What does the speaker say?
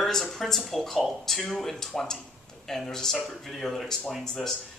There is a principle called 2 and 20, and there's a separate video that explains this.